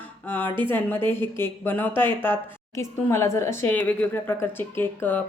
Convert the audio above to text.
डिझाईनमध्ये हे केक बनवता येतात. नक्कीच तुम्हाला जर असे वेगवेगळ्या प्रकारचे केक.